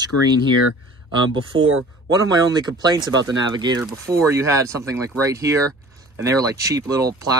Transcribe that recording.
Screen here. Before, one of my only complaints about the Navigator, before you had something like right here, and they were like cheap little